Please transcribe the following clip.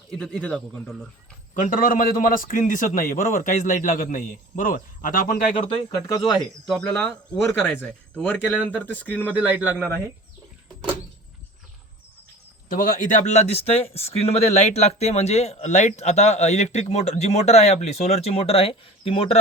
इथे इथे दाखव कंट्रोलर. कंट्रोलरमध्ये तुम्हाला स्क्रीन दिसत नाहीये, बरोबर? काहीच लाईट लागत नाहीये, बरोबर? आता आपण काय करतोय, खटका जो आहे तो आपल्याला वर करायचा आहे. तो वर केल्यानंतर ते स्क्रीनमध्ये लाईट लागणार आहे. तर बघा, इथे आपल्याला दिसतंय स्क्रीनमध्ये लाईट लागते, म्हणजे लाईट आता इलेक्ट्रिक मोटर, जी मोटर आहे आपली सोलरची मोटर आहे, ती मोटर.